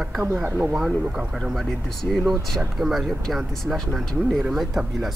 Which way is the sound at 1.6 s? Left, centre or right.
Centre.